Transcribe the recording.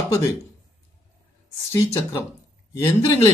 40. ஸ்ரீ சக்கரம். எந்திரங்களில்.